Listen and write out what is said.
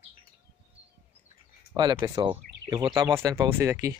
Olha, pessoal, eu vou estar mostrando para vocês aqui.